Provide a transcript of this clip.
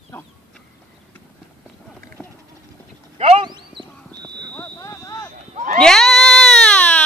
Go! Yeah!